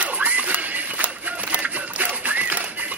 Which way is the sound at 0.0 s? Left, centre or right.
Right.